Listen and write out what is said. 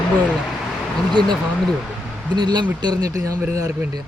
എനിക്ക് എന്റെ ഫാമിലി ഉണ്ട്. ഇതിനെല്ലാം വിട്ടെറിഞ്ഞിട്ട് ഞാൻ വരുന്നത് ആർക്ക് വേണ്ടിയാണ്?